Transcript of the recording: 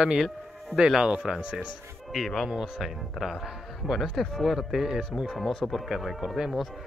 Camille del lado francés. Y vamos a entrar. Bueno, este fuerte es muy famoso porque recordemos